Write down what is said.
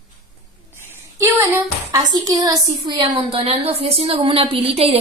Y bueno, así quedó, así fui amontonando, fui haciendo como una pilita y